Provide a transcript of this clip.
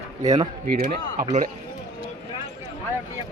లేదన్నా వీడియోనే అప్లోడే.